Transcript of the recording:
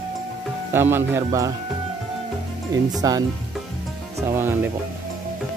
Taman Herba Insan Sawangan Depok.